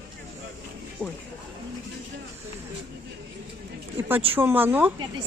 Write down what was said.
Ой. И почем оно?